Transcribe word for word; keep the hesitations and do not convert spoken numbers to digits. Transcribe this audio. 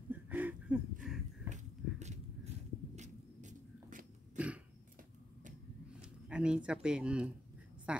อันนี้จะเป็น สระ